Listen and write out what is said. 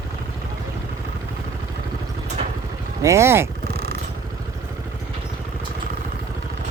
แน่